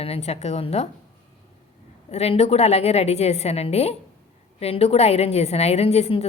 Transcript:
నేను చక్కగా ఉందో. రెండు కూడా అలాగే రెడీ చేశానండి. రెండు కూడా ఐరన్ చేశాను. ఐరన్ చేసిన.